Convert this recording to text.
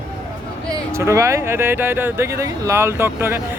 ছোট ভাই, এটা এটা এটা দেখি দেখি, লাল টকটকে।